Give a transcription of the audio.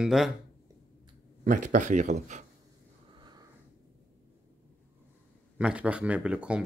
Mətbəx yığılıb. Mətbəx mebeli kombi.